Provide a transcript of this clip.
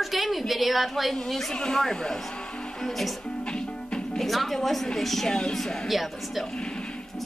Gaming video, I played New Super Mario Bros. Except it wasn't this show, so. Yeah, but still.